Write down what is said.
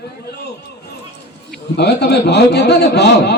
હવે તમે ભાવ કહેતા ને ભાવ.